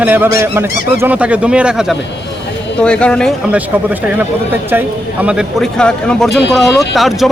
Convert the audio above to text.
এভাবে মানে ছাত্র জনতাকে দমিয়ে রাখা যাবে। তো এই কারণে আমরা শিক্ষা উপদেষ্টা এখানে পদত্যাগ চাই। আমাদের পরীক্ষা কেন বর্জন করা হলো তার জবাব।